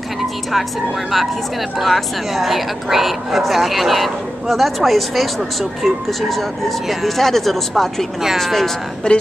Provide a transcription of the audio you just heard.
Kind of detox and warm up, he's going to blossom and be a great companion. Well, that's why his face looks so cute, because he's had his little spot treatment on his face, but his